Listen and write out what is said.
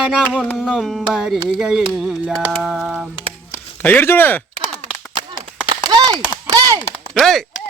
ഒന്നും വരികയില്ല. കൈയടിച്ചൂടെ? ഏയ്.